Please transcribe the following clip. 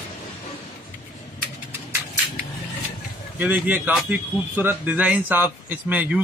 ये देखिए काफ़ी खूबसूरत डिज़ाइंस आप इसमें यूज।